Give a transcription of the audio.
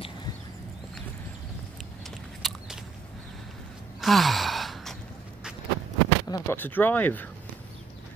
And I've got to drive.